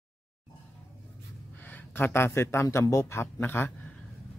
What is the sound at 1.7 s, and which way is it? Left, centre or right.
Speech, left.